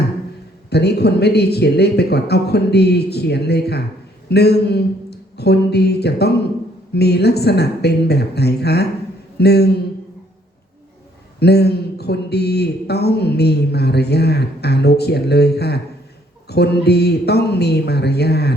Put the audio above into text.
ทีนี้คนไม่ดีเขียนเลขไปก่อน เอาคนดีเขียนเลยค่ะหนึ่งคนดีจะต้องมีลักษณะเป็นแบบไหนคะหนึ่ง คนดีต้องมีมารยาทอานุเขียนเลยค่ะ คนดีต้องมีมารยาท